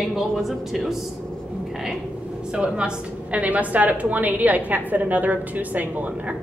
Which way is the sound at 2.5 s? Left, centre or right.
Centre.